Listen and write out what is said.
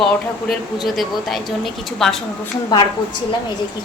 বড় ঠাকুরের পুজো দেবো, তাই জন্য কিছু বাসন কোসন বার করছিলাম। এই যে।